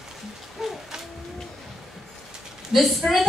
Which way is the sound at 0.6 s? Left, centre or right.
Centre.